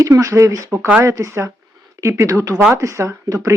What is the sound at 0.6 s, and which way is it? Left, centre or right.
Speech, right.